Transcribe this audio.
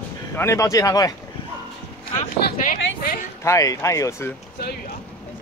把那包借他过来。啊？谁？他也有吃。泽宇啊。